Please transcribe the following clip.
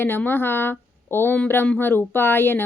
नमः. ॐ ब्रह्मरूपाय.